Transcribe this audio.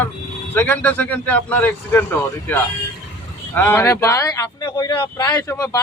সেকেন্ডে সেকেন্ডে আপনার অ্যাক্সিডেন্ট হয় এটা। হ্যাঁ, মানে বাইক আপনি কইরা প্রায় সময়।